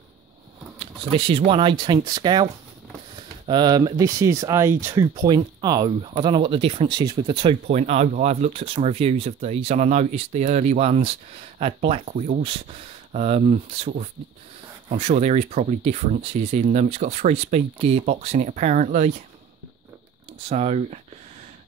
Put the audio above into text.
So this is 1/18 scale. This is a 2.0. I don't know what the difference is with the 2.0. I've looked at some reviews of these and I noticed the early ones had black wheels. Sort of, I'm sure there is probably differences in them. It's got a 3-speed gearbox in it apparently. So